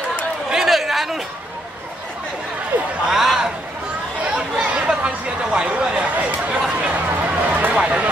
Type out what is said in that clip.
นี่หนึ่งนะนุ่น นี่ประธานเชียร์จะไหวหรือเปล่าเนี่ย ไม่ไหวแล้ว.